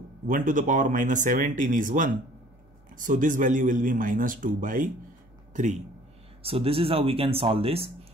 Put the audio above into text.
1 to the power minus 17 is 1. So this value will be minus 2 by 3. So this is how we can solve this.